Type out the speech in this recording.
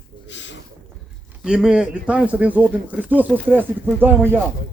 І ми вітаємося один з одним. Христос Воскрес, і відповідаємо я.